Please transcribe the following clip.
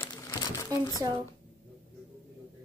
And so.